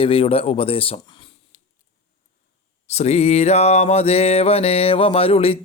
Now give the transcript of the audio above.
ദേവിയുടെ ഉപദേശം. ശ്രീരാമദേവനേവമരുളി.